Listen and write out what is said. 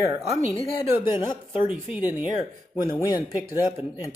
I mean, it had to have been up 30 feet in the air when the wind picked it up and